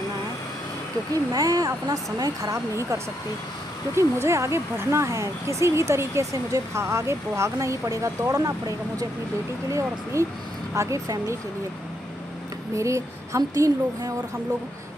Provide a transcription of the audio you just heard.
है, क्योंकि मैं अपना समय ख़राब नहीं कर सकती, क्योंकि मुझे आगे बढ़ना है। किसी भी तरीके से मुझे आगे भागना ही पड़ेगा, दौड़ना पड़ेगा मुझे अपनी बेटी के लिए और अपनी आगे फैमिली के लिए। मेरी हम तीन लोग हैं और हम लोग।